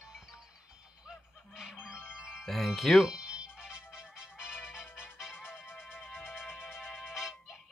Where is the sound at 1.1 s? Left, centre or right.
Centre.